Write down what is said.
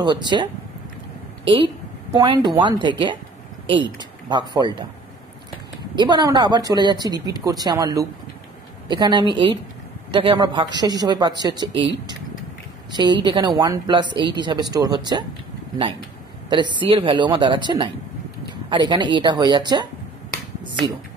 হচ্ছে 8.1 থেকে 8 ভাগফলটা। এবার আমরা আবার চলে যাচ্ছি, রিপিট করছি আমার লুপ। এখানে আমি 8টাকে আমরা ভাগশেষ হিসাবে পাচ্ছি হচ্ছে 8, সেই 8 এখানে 1 প্লাস 8 হিসাবে স্টোর হচ্ছে 9। তাহলে সি এর ভ্যালু আমার দাঁড়াচ্ছে 9, আর এখানে এটা হয়ে যাচ্ছে 0।